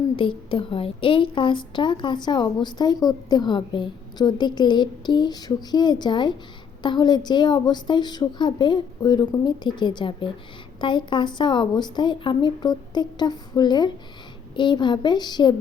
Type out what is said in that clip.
দেখতে হয়। এই কাজটা কাঁচা অবস্থায় করতে হবে। যদি ক্লেটি শুকিয়ে যায় তাহলে যে অবস্থায় শুকাবে ওই রকমই থেকে যাবে। তাই কাঁচা অবস্থায় আমি প্রত্যেকটা ফুলের এইভাবে শেপ।